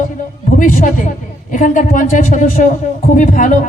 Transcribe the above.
ভবিষ্যতে এখানকার পঞ্চায়েত সদস্য খুবই ভালো।